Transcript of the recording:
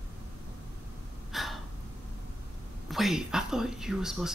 Wait, I thought you were supposed